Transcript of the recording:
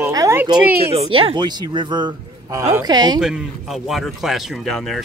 I like trees. Go to the Boise River open water classroom down there.